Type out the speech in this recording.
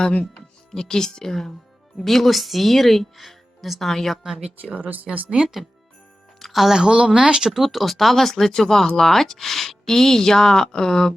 Якийсь біло-сірий, не знаю, як навіть роз'яснити. Але головне, що тут осталась лицьова гладь, і я